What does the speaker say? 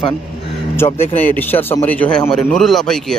जो आप देख रहे हैं ये डिस्चार्ज समरी जो है हमारे नूरुल्लाह भाई की है।